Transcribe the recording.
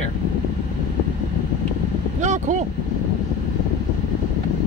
No, cool.